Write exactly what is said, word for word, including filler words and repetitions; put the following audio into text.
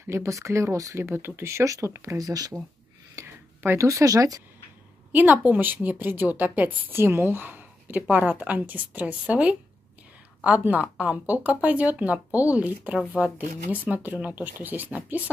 Либо склероз, либо тут еще что-то произошло. Пойду сажать. И на помощь мне придет опять стимул, препарат антистрессовый. Одна ампулка пойдет на пол-литра воды. Не смотрю на то, что здесь написано.